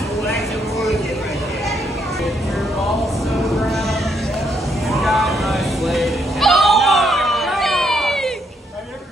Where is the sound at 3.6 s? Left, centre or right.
Centre.